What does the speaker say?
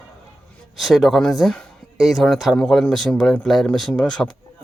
সেই ডকুমেন্টসে এই ধরনের থার্মোকলের মেশিন বলেন, প্লাইয়ের মেশিন বলেন, সব।